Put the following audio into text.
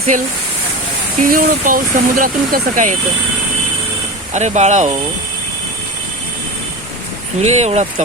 असेल की एवढं पाऊस समुद्रातून कसं काय येतं? अरे बाळा हो, सूर्य एवढा.